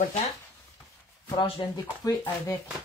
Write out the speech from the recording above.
Pas le temps. Il va falloir que je vienne découper avec.